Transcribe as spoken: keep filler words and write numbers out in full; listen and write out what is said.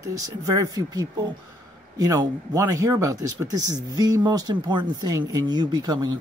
This, and very few people, you know, want to hear about this, but this is the most important thing in you becoming a